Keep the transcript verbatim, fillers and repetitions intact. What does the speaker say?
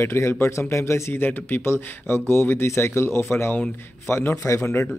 Battery health. But sometimes I see that people uh, go with the cycle of around five, not five hundred.